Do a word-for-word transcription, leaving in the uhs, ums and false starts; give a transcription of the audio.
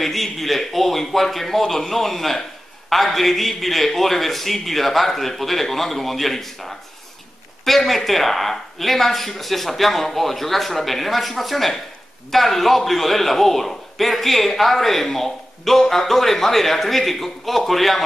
Aggredibile o in qualche modo non aggredibile o reversibile da parte del potere economico mondialista, permetterà l'emancipazione, se sappiamo oh, giocarcela bene, l'emancipazione dall'obbligo del lavoro, perché avremmo, do, dovremmo avere, altrimenti o corriamo